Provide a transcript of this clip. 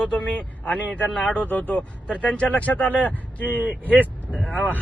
होतो मी आणि त्यांना अडवत होतो. तर त्यांच्या लक्षात आलं की हे.